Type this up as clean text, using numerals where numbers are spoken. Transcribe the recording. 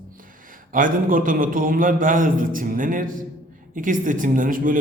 Aydınlık ortamda tohumlar daha hızlı çimlenir. İkisi de çimlenmiş. Böyle.